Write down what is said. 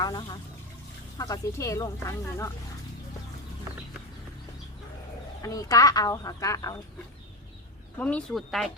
วนะคะ เฮาก็สิเทลงถังนี้เนาะ อันนี้กะเอาค่ะกะเอา บ่มีสูตรตาย